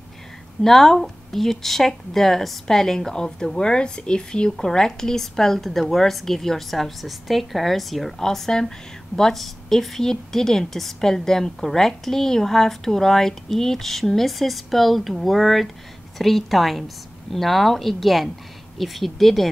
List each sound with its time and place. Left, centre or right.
0.6 s a woman's voice: centre